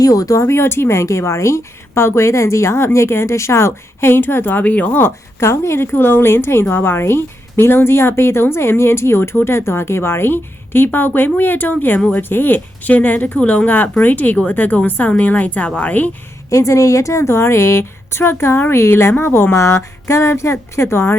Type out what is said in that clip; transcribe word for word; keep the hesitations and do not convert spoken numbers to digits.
ကိုသွားပြီးတော့ထိမှန်ခဲ့ပါတယ်။ပေါက်ကွဲသံကြီးကမြစ်ကမ်းတစ်လျှောက်ဟိန်းထွက်သွားပြီးတော့ကောင်းကင်တစ်ခုလုံးလင်းထိန်သွားပါတယ်။မီးလုံးကြီးကပေသုံးဆယ်အမြင့်အထိကိုထိုးတက်သွားခဲ့ပါတယ်။ဒီပေါက်ကွဲမှုရဲ့တုံ့ပြန်မှုအဖြစ်ယာဉ်တန်းတစ်ခုလုံးက brake တွေကိုအသားကုန်ဆောင့်နင်းလိုက်ကြပါတယ်။အင်ဂျင်တွေရပ်တန့်သွားတယ်။ truck ကားတွေလမ်းမပေါ်မှာကန့်လန့်ဖြတ်ဖြစ်သွား